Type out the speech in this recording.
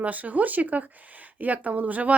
Наших горщиках, як там воно вже.